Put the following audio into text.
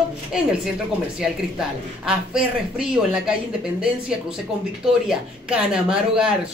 En el Centro Comercial Cristal. A Ferre Frío en la calle Independencia, cruce con Victoria. Canamar Hogar.